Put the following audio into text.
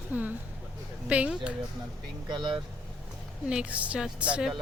Pink. যাবে আপনার pink colour. Next যাচ্ছে।